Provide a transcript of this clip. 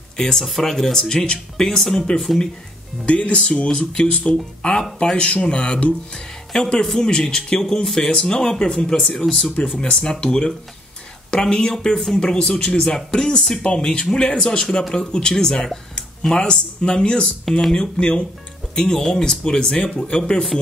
Essa fragrância. Gente, pensa num perfume delicioso que eu estou apaixonado. É um perfume, gente, que eu confesso, não é um perfume para ser o seu perfume assinatura. Para mim é um perfume para você utilizar, principalmente mulheres, eu acho que dá para utilizar. Mas na minha opinião, em homens, por exemplo, é um perfume.